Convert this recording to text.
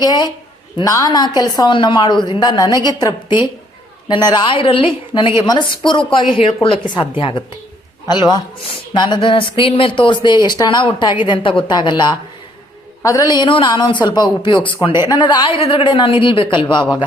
ನಾನು ಆ ಕೆಲಸವನ್ನು ಮಾಡುವುದರಿಂದ ನನಗೆ ತೃಪ್ತಿ, ನನ್ನ ರಾಯರಲ್ಲಿ ನನಗೆ ಮನಸ್ಪೂರ್ವಕವಾಗಿ ಹೇಳ್ಕೊಳ್ಳೋಕ್ಕೆ ಸಾಧ್ಯ ಆಗುತ್ತೆ ಅಲ್ವಾ? ನಾನು ಅದನ್ನು ಸ್ಕ್ರೀನ್ ಮೇಲೆ ತೋರಿಸ್ದೆ ಎಷ್ಟು ಹಣ ಒಟ್ಟಾಗಿದೆ ಅಂತ ಗೊತ್ತಾಗಲ್ಲ. ಅದರಲ್ಲಿ ಏನೋ ನಾನೊಂದು ಸ್ವಲ್ಪ ಉಪಯೋಗಿಸ್ಕೊಂಡೆ. ನನ್ನ ರಾಯರ ಎದುರುಗಡೆ ನಾನು ನಿಲ್ಬೇಕಲ್ವಾ ಅವಾಗ.